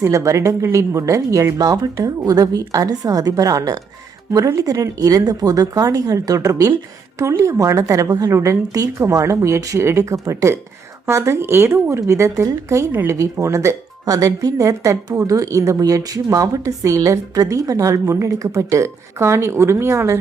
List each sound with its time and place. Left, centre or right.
0.0 s speech: right
1.5 s speech: right